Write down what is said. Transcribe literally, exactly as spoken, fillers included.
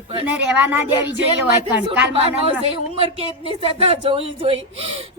એને રહેવા ના દેવી જોઈએ હોય કણ. કાલ મને ઉંમર કેદની સજા જોવી જોઈએ.